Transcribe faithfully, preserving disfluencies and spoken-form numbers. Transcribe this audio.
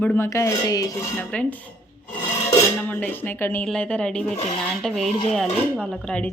బుడమకాయ అయితే వేసేసిన ఫ్రెండ్స్. అన్నం వండేసిన. ఇక్కడ నీళ్ళు అయితే రెడీ పెట్టిన, అంటే వేడి చేయాలి వాళ్ళకు రెడీ.